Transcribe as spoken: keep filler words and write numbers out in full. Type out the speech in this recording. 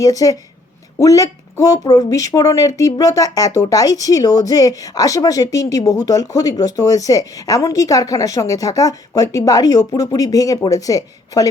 দিয়েছে। উল্লেখ্য, বিস্ফোরণের তীব্রতা এতটাই ছিল যে আশেপাশে তিনটি বহুতল ক্ষতিগ্রস্ত হয়েছে। এমনকি কারখানার সঙ্গে থাকা কয়েকটি বাড়িও পুরোপুরি ভেঙে পড়েছে। ফলে।